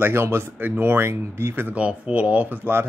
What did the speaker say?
Like he almost ignoring defense and going full offense a lot of